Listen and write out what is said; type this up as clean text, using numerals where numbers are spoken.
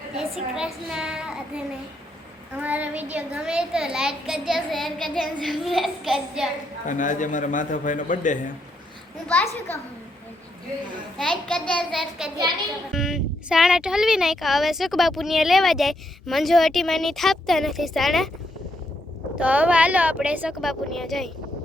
જય શ્રી કૃષ્ણ બધાને. અમારો વિડીયો ગમે તો લાઈક કરજો, શેર કરજો અને સબસ્ક્રાઈબ કરજો. અને આજે મારા માથાભાઈનો બર્થડે છે. હું પાછું કહું, લાઈક કરજો, શેર કરજો. સાણા ઠલવી નાખ્યા, હવે સુખબાપુની લેવા જાય. મંજુ હટીમાંની થાપતા નથી સાણા. તો હવે હાલો આપણે સુખબાપુની જઈ.